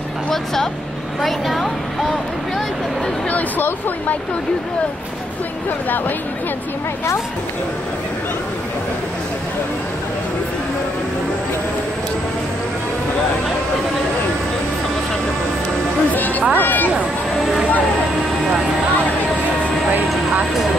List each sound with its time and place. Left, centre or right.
1.2 s speech: centre
16.1 s music: left
16.5 s speech: left